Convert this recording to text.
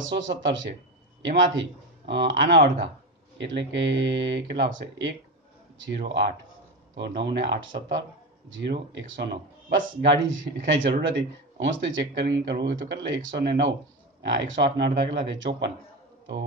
217 છે, એમાંથી આના અડધા એટલે કે કેટલા આવશે? 108. તો 9 ને 8 17, 0, 109. બસ, ગાડી કાંઈ જરૂર નથી. અમસ્તું ચેક કરીને કરવું હોય તો કરી લે. 109, આ 108ના અડધા કેટલા થાય? 54. તો.